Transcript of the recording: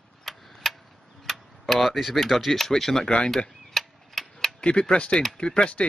Oh, it's a bit dodgy, it's switch on that grinder. Keep it pressed in, keep it pressed in.